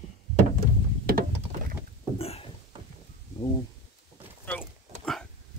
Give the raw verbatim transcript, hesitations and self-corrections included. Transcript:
No. Oh.